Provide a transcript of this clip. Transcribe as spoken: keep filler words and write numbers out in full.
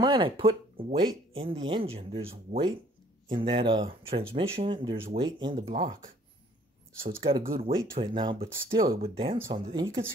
Mine, I put weight in the engine. There's weight in that uh, transmission. There's weight in the block. So it's got a good weight to it now, but still it would dance on it. And you can see.